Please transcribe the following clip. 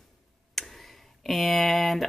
And